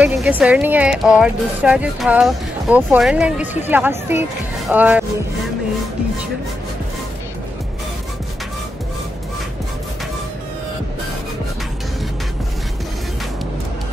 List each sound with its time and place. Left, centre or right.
0.0 s speech: centre